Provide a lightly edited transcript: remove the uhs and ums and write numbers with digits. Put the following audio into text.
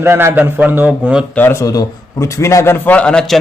ચંદ્રના ઘનફળનો ગુણોત્તર શોધો. પૃથ્વીના ઘનફળ અને